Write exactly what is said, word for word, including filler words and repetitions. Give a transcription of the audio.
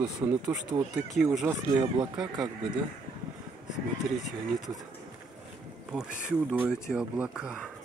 На то, что вот такие ужасные облака, как бы, да? Смотрите, они тут повсюду, эти облака.